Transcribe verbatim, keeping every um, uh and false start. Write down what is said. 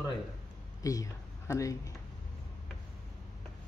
Ora ya? Iya, hari ini.